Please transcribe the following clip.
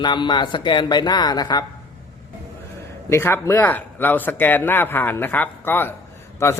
นำมาสแกนใบหน้านะครับ นี่ครับเมื่อเราสแกนหน้าผ่านนะครับ ก็ตอน